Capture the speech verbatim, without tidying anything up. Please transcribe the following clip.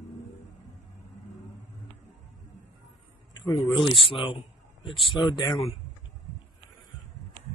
It's going really slow. It slowed down.